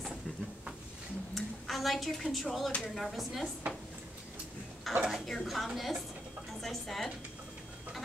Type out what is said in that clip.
I liked your control of your nervousness, your calmness, as I said. And